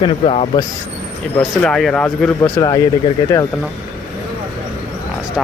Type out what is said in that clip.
ఇప్పుడు ఈ బస్సులు ఆగే రాజగురు బస్సులు ఆగే దగ్గరికి అయితే వెళ్తున్నాం. ఆ.